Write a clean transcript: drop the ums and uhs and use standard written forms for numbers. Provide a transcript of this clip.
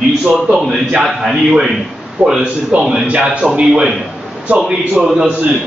比如说动能加弹力位能，或者是动能加重力位能。重力作用就是。